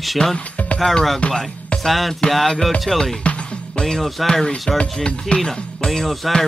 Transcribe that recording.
Paraguay, Santiago, Chile, Buenos Aires, Argentina, Buenos Aires.